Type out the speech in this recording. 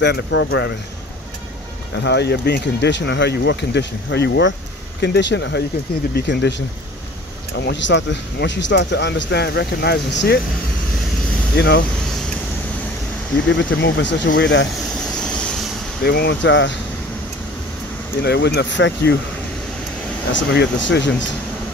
The programming and how you're being conditioned and how you were conditioned, how you were conditioned and how you continue to be conditioned. And once you start to understand, recognize, and see it, you know, you'll be able to move in such a way that they won't, you know, it wouldn't affect you and some of your decisions.